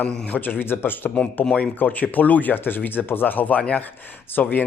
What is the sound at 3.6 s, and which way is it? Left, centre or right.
Speech, left.